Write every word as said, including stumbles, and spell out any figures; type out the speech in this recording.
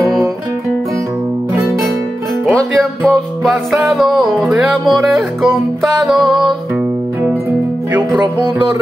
Oh tiempos pasados de amores contados y un profundo.